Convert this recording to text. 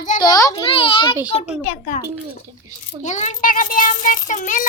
তো 1 কোটি টাকা। এলান টাকা দিয়ে আমরা একটা মেলা।